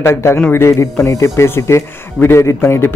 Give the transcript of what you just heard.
டக்கு டக்குன்னு video edit பண்ணிவிட்டு பேசிட்டு வீடியோ எடிட் பண்ணிவிட்டு.